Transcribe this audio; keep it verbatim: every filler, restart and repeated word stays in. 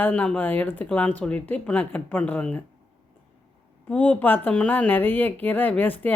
நம்ம எடுத்துக்கலான்னு சொல்லிட்டு இப்போ நான் கட் பண்ணுறேங்க. பூவை பார்த்தோம்னா நிறைய கீரை வேஸ்ட்டே.